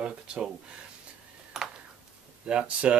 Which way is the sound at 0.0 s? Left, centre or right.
Centre.